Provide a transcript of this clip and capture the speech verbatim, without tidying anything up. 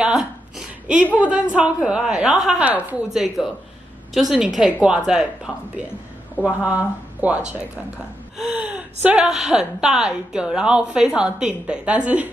啊，伊布真的超可爱。然后它还有附这个，就是你可以挂在旁边，我把它挂起来看看。虽然很大一个，然后非常的定得，但是。